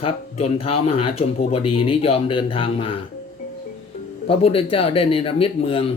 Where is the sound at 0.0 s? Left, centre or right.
Left.